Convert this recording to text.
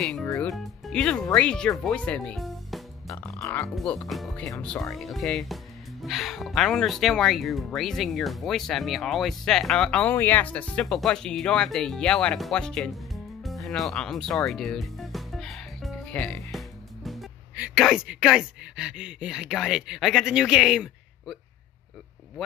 Being rude. You just raised your voice at me. Look, okay, I'm sorry, okay? I don't understand why you're raising your voice at me. I always said, I only asked a simple question. You don't have to yell at a question. I know, I'm sorry, dude. Okay. Guys, I got it. I got the new game. What?